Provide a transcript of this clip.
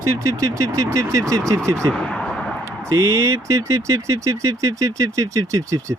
Sip, sip, sip, sip, sip, sip, sip, sip, sip, sip, sip. Sip, sip, sip, sip, sip, sip, sip, sip, sip, sip, sip, sip, sip, sip.